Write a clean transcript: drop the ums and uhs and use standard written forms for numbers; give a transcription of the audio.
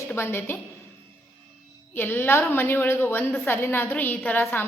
ಬಂದೈತಿ. ಎಲ್ಲರೂ ಮನೆಯೊಳಗೆ ಒಂದು ಸಲಿನಾದರೂ ಈ ಥರ.